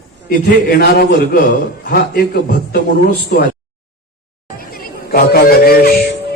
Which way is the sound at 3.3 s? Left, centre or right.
Left.